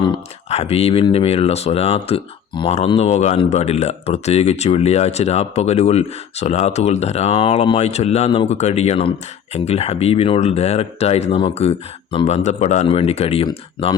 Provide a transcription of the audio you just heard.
ഹബീബിന്റെ മേലുള്ള സ്വലാത്ത് മറന്നു പോകാൻ പാടില്ല. പ്രത്യേകിച്ച് വെള്ളിയാഴ്ച രാപ്പകലുകൾ സ്വലാത്തുകൾ ധാരാളമായി ചൊല്ലാൻ നമുക്ക് കഴിയണം. എങ്കിൽ ഹബീബിനോട് ഡയറക്റ്റായിട്ട് നമുക്ക് ബന്ധപ്പെടാൻ വേണ്ടി കഴിയും. നാം.